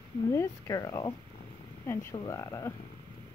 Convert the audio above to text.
This girl, Enchilada.